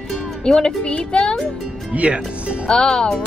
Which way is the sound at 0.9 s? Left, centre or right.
Left.